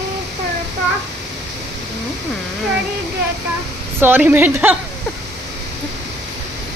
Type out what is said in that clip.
Sorry बेटा।